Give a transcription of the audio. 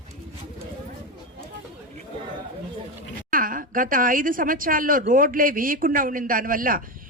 గత 5 సంవత్సరాల్లో రోడ్లే వేయకుండా ఉండిన దానివల్ల.